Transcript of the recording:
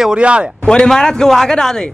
Waryaale. War Imaaraadka waxaa ka dhacday.